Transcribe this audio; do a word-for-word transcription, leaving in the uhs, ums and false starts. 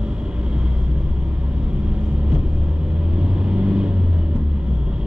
(no speech)